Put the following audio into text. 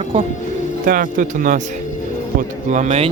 Так, тут у нас под.